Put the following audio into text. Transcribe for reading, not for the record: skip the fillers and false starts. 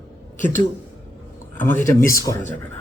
কিন্তু আমাকে এটা মিস করা যাবে না।